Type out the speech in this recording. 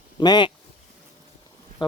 Me.